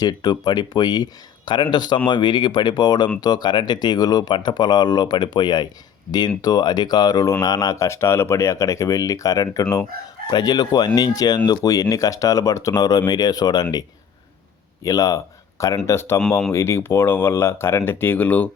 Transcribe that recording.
చెట్టు పడిపోయి కరెంటు స్తంభం విరిగి పడిపోవడంతో కరెంటు తీగలు పంట పొలాల్లో పడిపోయాయి. దీంతో అధికారులు నానా కష్టాలు పడి అక్కడికి వెళ్ళి కరెంటును ప్రజలకు అందించేందుకు ఎన్ని కష్టాలు పడుతున్నారో మీరే చూడండి. ఇలా కరెంటు స్తంభం విరిగిపోవడం వల్ల కరెంటు తీగలు.